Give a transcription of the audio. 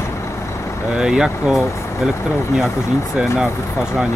Jako elektrownia Kozienice na wytwarzanie